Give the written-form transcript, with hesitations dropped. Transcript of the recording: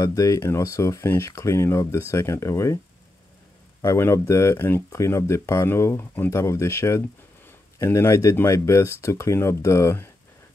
That day and also finish cleaning up the second array. I went up there and cleaned up the panel on top of the shed, and then I did my best to clean up the